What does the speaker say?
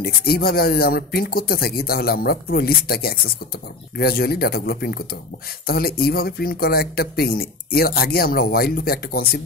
এইভাবে যদি আমরা প্রিন্ট করতে থাকি তাহলে আমরা পুরো লিস্টটাকে অ্যাক্সেস করতে পারবো, গ্র্যাজুয়ালি ডাটাগুলো প্রিন্ট করতে পারবো। তাহলে এইভাবে প্রিন্ট করা একটা পেইন। এর আগে আমরা ওয়াইল লুপে একটা কনসেপ্ট।